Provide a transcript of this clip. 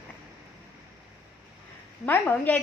Mới mượn dây.